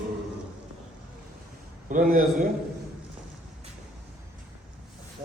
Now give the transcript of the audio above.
Burada ne yazıyor?